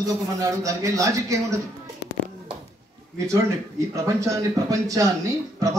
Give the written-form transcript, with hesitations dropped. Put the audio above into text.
దూకమన్నాడు, దానికి లాజిక్ ఏముండదు. మీరు చూడండి, ఈ ప్రపంచాన్ని.